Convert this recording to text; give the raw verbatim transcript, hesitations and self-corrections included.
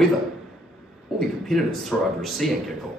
All the competitors throw over a sea anchor called.